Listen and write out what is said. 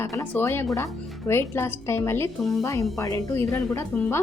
ಹಾಕೋಣ. ಸೋಯಾ ಕೂಡ weight loss ಟೈಮಲ್ಲಿ ತುಂಬ ಇಂಪಾರ್ಟೆಂಟು. ಇದರಲ್ಲಿ ಕೂಡ ತುಂಬ.